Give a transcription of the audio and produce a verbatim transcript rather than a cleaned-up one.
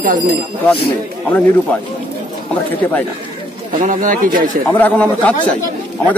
কাজ নেই, কাজ নেই, আমরা নিরুপায়, আমরা খেতে পাই না। এখন আপনারা কি চাইছেন? আমরা এখন আমরা কাজ চাই। আমাদের।